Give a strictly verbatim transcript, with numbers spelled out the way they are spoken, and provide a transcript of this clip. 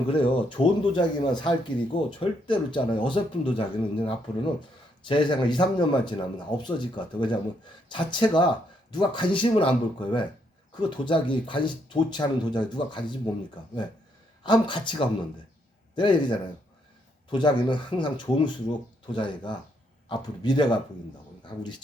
그래요. 좋은 도자기만 살 길이고 절대로 있잖아요. 어설픈 도자기는 이제 앞으로는 제 생각 이, 삼 년만 지나면 다 없어질 것 같아요. 왜냐하면 자체가 누가 관심을 안 볼 거예요. 왜? 그 도자기 관심, 좋지 않은 도자기 누가 관심 봅니까? 왜? 아무 가치가 없는데. 내가 얘기잖아요. 도자기는 항상 좋을수록 도자기가 앞으로 미래가 보인다고. 그러니까 우리.